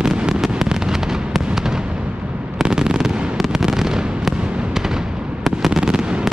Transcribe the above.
(no speech)